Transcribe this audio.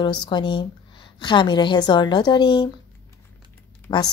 درست کنیم. خمیر هزارلا داریم و.